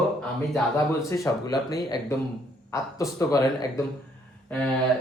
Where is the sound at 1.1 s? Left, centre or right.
Centre.